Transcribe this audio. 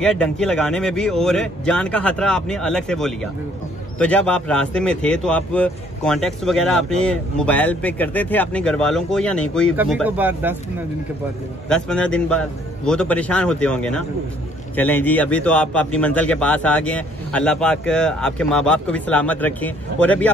गया डंकी लगाने में भी और जान का खतरा आपने अलग से वो लिया। तो जब आप रास्ते में थे तो आप कॉन्टेक्ट्स वगैरह अपने मोबाइल पे करते थे अपने घर वालों को या नहीं? कोई कभी कभार 10-15 दिन के बाद। 10-15 दिन बाद वो तो परेशान होते होंगे ना। चलें जी, अभी तो आप अपनी मंजिल के पास आ गए हैं। अल्लाह पाक आपके माँ बाप को भी सलामत रखें। और अभी।